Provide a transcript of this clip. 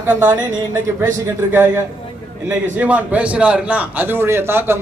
தானே நீ இன்னைக்கு பேசிக்கிட்டு இருக்காங்க. இன்னைக்கு சீமான் பேசுறாருன்னா அதனுடைய தாக்கம்.